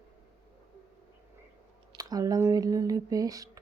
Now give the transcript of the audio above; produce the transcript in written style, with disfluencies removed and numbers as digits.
అల్లం వెల్లుల్లి పేస్ట్.